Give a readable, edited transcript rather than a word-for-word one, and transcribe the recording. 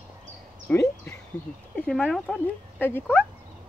Oui? J'ai mal entendu. T'as dit quoi?